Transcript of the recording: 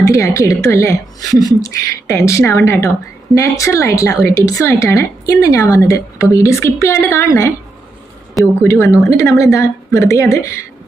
മാതിരിയാക്കി എടുത്തു അല്ലേ? ടെൻഷൻ ആവണ്ട കേട്ടോ. നാച്ചുറൽ ആയിട്ടുള്ള ഒരു ടിപ്സുമായിട്ടാണ് ഇന്ന് ഞാൻ വന്നത്. അപ്പോൾ വീഡിയോ സ്കിപ്പ് ചെയ്യാണ്ട് കാണണേ. അയ്യോ, കുരു വന്നു. എന്നിട്ട് നമ്മളെന്താ വെറുതെ അത്